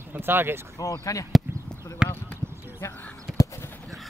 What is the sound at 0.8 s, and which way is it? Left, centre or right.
Speech, left.